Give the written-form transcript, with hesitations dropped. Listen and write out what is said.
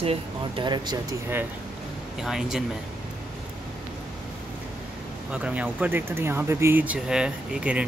और डायरेक्ट जाती है यहाँ इंजन में। और अगर हम यहाँ ऊपर देखते हैं तो यहाँ पे भी जो है एक एयर।